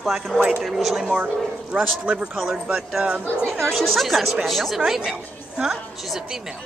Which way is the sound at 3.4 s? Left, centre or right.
Centre.